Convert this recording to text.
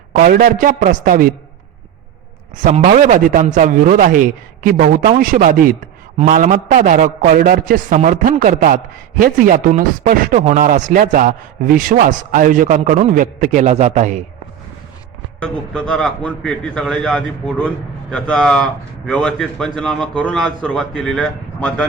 कॉरिडॉरच्या प्रस्तावित संभाव्य बाधितांचा विरोध आहे की बहुतांश बाधित मालमत्ताधारक कॉरिडॉरचे समर्थन करतात, हेच यातून स्पष्ट होणार असल्याचा विश्वास आयोजकांकडून व्यक्त केला जात आहे. गुप्तता राखून पेटी सगळ्याच्या आधी फोडून त्याचा व्यवस्थित पंचनामा करून आज सुरुवात केलेली आहे मतदान.